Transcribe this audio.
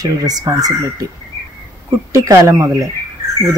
Responsibility. കുട്ടിക്കാലം മുതലേ.